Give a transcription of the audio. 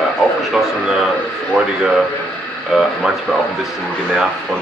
Aufgeschlossener, freudiger, manchmal auch ein bisschen genervt von.